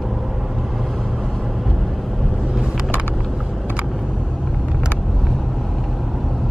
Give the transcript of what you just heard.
(no speech)